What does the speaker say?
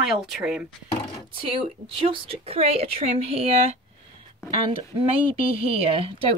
Trim to just create a trim here and maybe here. Don't